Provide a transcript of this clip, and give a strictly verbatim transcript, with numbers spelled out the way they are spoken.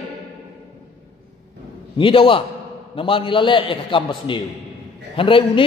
Ngi dawa naman ngilale ya ka kam basniu. Henry une.